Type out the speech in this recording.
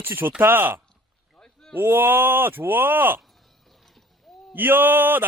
좋다. 우와, 좋아. 이야.